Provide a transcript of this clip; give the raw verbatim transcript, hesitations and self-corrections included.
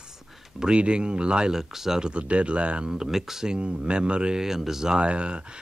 Breeding lilacs out of the dead land, mixing memory and desire.